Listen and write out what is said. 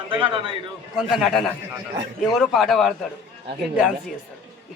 కొంత నటన, ఎవరు పాట పాడతాడు, డాన్స్ చేస్తాడు.